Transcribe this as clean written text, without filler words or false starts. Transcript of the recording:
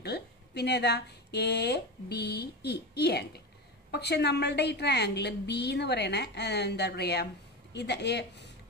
പിന്നെ ഏതാ? ABE, ഈ ആംഗിൾ. പക്ഷെ നമ്മളുടെ ഈ ട്രയാങ്കിൾ ബി എന്ന് പറയണ എന്താ പറയുക, ഇത്.